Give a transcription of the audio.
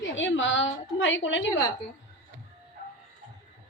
এ মা, তুমি ভাই কোলে নিবা তো।